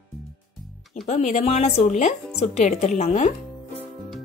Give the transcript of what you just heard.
இப்போ மிதமான சூடில் சுட்டு எடுத்துடலாங்க.